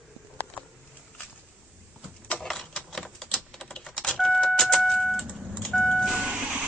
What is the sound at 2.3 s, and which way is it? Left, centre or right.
Typewriter, centre.